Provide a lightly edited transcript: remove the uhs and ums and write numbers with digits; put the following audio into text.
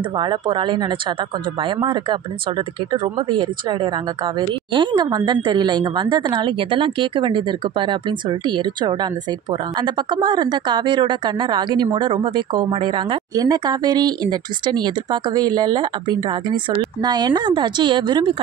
வாழ போறாளே நினைச்சாதான் கொஞ்சம் பயமா இருக்கு அப்படின்னு சொல்றது கேட்டு ரொம்பவே எரிச்சல் அடைகிறாங்க காவேரி. ஏன் இங்க வந்தேன்னு தெரியல, இங்க வந்ததுனால எதெல்லாம் கேட்க வேண்டியது இருக்கு பாரு அப்படின்னு சொல்லிட்டு எரிச்சலோட அந்த சைட் போறாங்க. அந்த பக்கமா இருந்த காவேரியோட கண்ணை ராகினி மூட ரொம்பவே கோவமடைகிறாங்க. என்ன காவேரி, இந்த ட்விஸ்ட்டை நீ எதிர்பார்க்கவே இல்லைல்ல அப்படின்னு ராகினி சொல்ல, நான் என்ன அந்த அஜயை விரும்பி